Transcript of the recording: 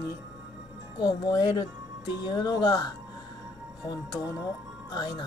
に思えるっていうのが本当の愛な。